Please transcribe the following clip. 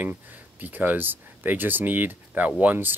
Because they just need that one.